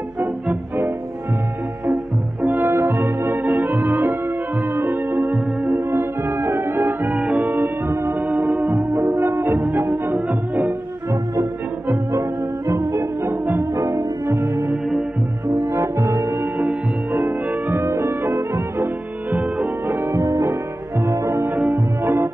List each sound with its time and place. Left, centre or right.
2.4 s music: right
7.1 s music: centre
7.9 s music: right
8.2 s music: right
12.1 s music: right
13.7 s music: right
17.1 s music: right
18.0 s music: right
19.9 s music: right
20.2 s music: right
21.1 s music: right
21.5 s music: right
22.0 s music: right